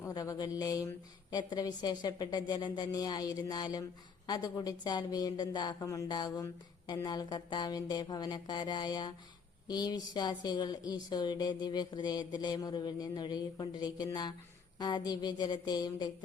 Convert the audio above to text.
ഉറവകളിലെയും എത്ര വിശേഷപ്പെട്ട ജലം തന്നെയായിരുന്നാലും അത് കുടിച്ചാൽ വീണ്ടും ദാഹമുണ്ടാകും. എന്നാൽ കർത്താവിന്റെ ഭവനക്കാരായ ഈ വിശ്വാസികൾ ഈശോയുടെ ദിവ്യഹൃദയത്തിലെ മുറിവിൽ നിന്നൊഴുകിക്കൊണ്ടിരിക്കുന്ന ആ ദിവ്യജലത്തെയും